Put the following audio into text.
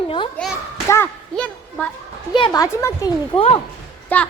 예. 자, 이게 마지막 게임이고요. 자,